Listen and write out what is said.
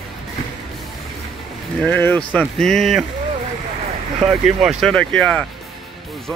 E o Santinho. Aqui mostrando aqui os